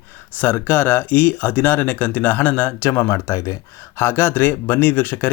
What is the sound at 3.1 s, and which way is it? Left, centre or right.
Speech, left.